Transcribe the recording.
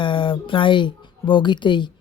প্রায় বগিতেই।